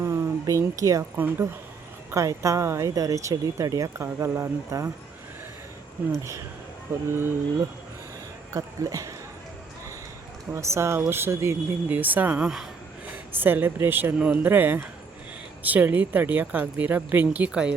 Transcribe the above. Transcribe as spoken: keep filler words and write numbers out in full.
ಬೆಂಕಿ ಹಾಕ್ಕೊಂಡು ಕಾಯ್ತಾ ಇದ್ದಾರೆ, ಚಳಿ ತಡೆಯೋಕ್ಕಾಗಲ್ಲ ಅಂತ. ನೋಡಿ, ಫುಲ್ಲು ಕತ್ತಲೆ. ಹೊಸ ವರ್ಷದ ಹಿಂದಿನ ದಿವಸ ಸೆಲೆಬ್ರೇಷನ್ನು ಅಂದರೆ ಚಳಿ ತಡೆಯೋಕ್ಕಾಗ್ದಿರ ಬೆಂಕಿ ಕಾಯೋದು.